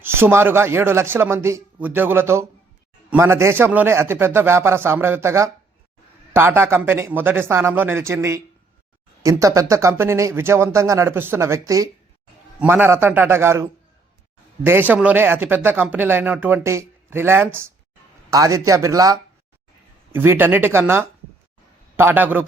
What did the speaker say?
సుమారుగా 7 లక్షల మంది ఉద్యోగులతో మన దేశంలోనే అతిపెద్ద వ్యాపార సామ్రాజ్యతగా టాటా కంపెనీ మొదటి స్థానంలో నిలిచింది. ఇంత పెద్ద కంపెనీని విజయవంతంగా నడిపిస్తున్న వ్యక్తి మన రతన్ టాటా గారు. దేశంలోనే అతిపెద్ద కంపెనీలైనటువంటి రిలయన్స్, ఆదిత్య బిర్లా వీటన్నిటికన్నా టాటా గ్రూప్.